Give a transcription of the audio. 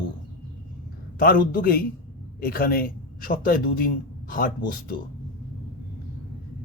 তার উদ্যোগেই এখানে সপ্তাহে দুদিন হাট বসত।